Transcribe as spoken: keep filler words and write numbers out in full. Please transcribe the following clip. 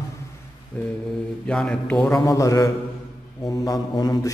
Ee, yani doğramaları ondan onun.